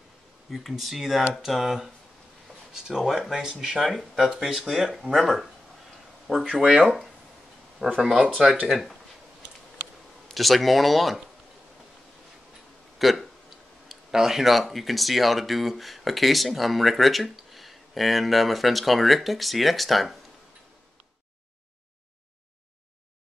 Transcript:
You can see that still wet, nice and shiny. That's basically it. Remember, work your way out, or from outside to in. Just like mowing a lawn. Good. Now you know you can see how to do a casing. I'm Rick Richard, and my friends call me Rick Dick. See you next time.